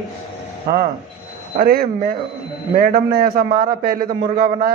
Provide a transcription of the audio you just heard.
हाँ, अरे मैडम ने ऐसा मारा, पहले तो मुर्गा बनाया।